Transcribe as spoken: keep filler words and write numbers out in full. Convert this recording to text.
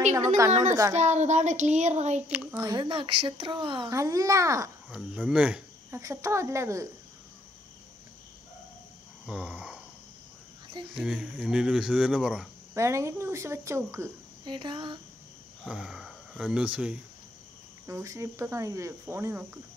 നമ്മൾ കണ്ണുകൊണ്ട് കാണാം. സ്റ്റാർ ഇതാണ് ക്ലിയർ ആയിട്ട്. അത് നക്ഷത്രമാ. അല്ല, അല്ലെന്നേ. നക്ഷത്രം അല്ല അത്. ആ, ഇനി ഇനി ഒരു വിശദീകരണം പറ. വേണമെങ്കിൽ ന്യൂസ് വെച്ച് നോക്ക്. എടാ, ആ, ന്യൂസ് പോയി. ന്യൂസിൽ ഇപ്പൊ കാണില്ലേ, ഫോണിൽ നോക്ക്.